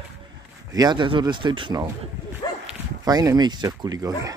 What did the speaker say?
Wiatę turystyczną. Fajne miejsce w Kuligowie.